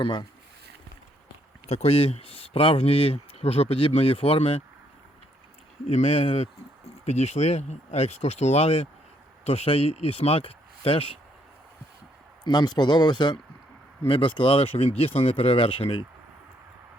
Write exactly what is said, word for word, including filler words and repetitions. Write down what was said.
Такої справжньої грушоподібної форми. І ми підійшли, а як скуштували, то ще й і смак теж нам сподобався. Ми би сказали, що він дійсно неперевершений.